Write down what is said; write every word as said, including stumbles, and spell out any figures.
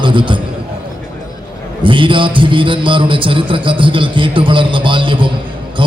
ഒരുത്തൻ. വീരാധിവീരന്മാരുടെ ചരിത്ര കഥകൾ കേട്ടുവളർന്ന ബാല്യവും.